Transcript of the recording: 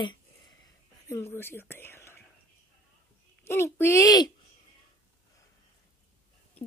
Faremo così, ok, allora. Vieni qui!